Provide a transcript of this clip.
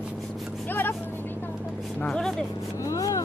Nah.